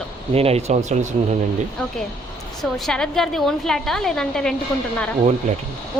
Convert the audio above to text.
నేను 5 సంవత్సరాల నుంచి ఉంటున్నానండి. ఓకే, సో శరత్ గారిది ఓన్ ఫ్లాటా లేదంటే రెంట్కుంటున్నారా? ఓన్ ఫ్లాట్ అండి.